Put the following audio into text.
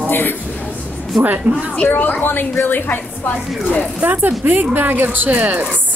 What? They're all wanting really high spicy chips. That's a big bag of chips.